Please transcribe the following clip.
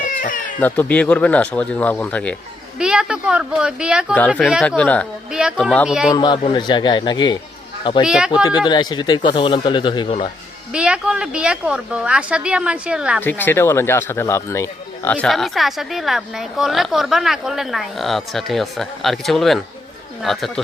আচ্ছা, না তো বিয়ে করবে না সবাই যদি মা বোন থাকে? বিয়া তো করবো, বিয়া করলে বিয়া গার্লফ্রেন্ড থাকবে না? করবো, বিয়া করলে তো মা বোন মা বিয়াই করবো। বোনের জায়গায় নাকি? আবার তো বিয়া করলে- প্রতিবেদনে এসে যদি এই কথা বলেন তাহলে তো হইব না। বিয়া করলে বিয়া করবো, আশা দিয়া মানুষের লাভ নাই। ঠিক সেটা বলেন যে আশাতে লাভ নেই। আচ্ছা। মিশা মিশা আশা দিয়ে লাভ নাই, করলে করবা, না করলে নাই। আচ্ছা ঠিক আছে, আর কিছু বলবেন? না। আচ্ছা তো।